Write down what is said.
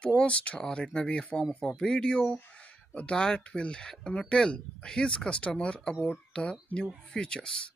post, or it may be a form of a video that will tell his customer about the new features.